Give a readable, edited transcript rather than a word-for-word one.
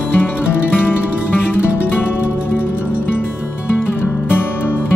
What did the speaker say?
(no speech)